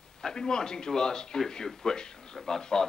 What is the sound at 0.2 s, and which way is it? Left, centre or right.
A man's voice, left.